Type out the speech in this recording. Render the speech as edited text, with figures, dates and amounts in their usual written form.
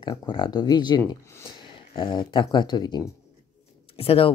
Nekako rado viđeni. Tako ja to vidim. Sada